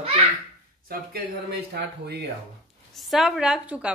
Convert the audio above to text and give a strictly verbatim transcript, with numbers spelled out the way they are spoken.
सबके घर में स्टार्ट हो ही गया होगा। सब रख चुका।